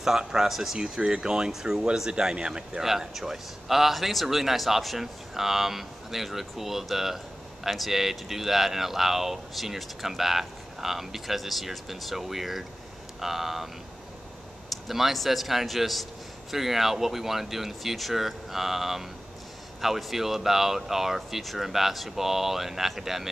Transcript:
Thought process you three are going through? What is the dynamic there on that choice? I think it's a really nice option. I think it was really cool of the NCAA to do that and allow seniors to come back because this year's been so weird. The mindset's kind of just figuring out what we want to do in the future, how we feel about our future in basketball and academics.